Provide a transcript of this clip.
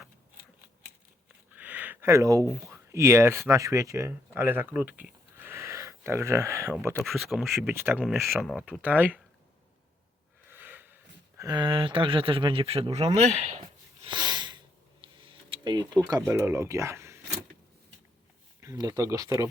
Hello. Jest na świecie, ale za krótki. Także, bo to wszystko musi być tak umieszczono tutaj. Także też będzie przedłużony. I tu kabelologia. Do tego sterowania.